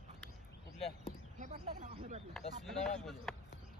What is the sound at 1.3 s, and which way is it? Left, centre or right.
Speech, centre.